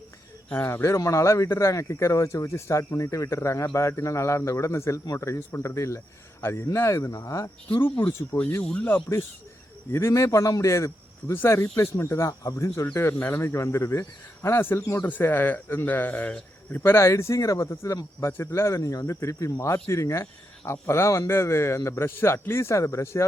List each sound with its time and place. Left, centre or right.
0.5 s speech: left
7.8 s speech: left
8.6 s speech: centre
9.9 s speech: left
15.0 s speech: left